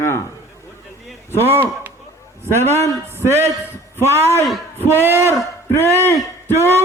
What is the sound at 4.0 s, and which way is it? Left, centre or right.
Speech, right.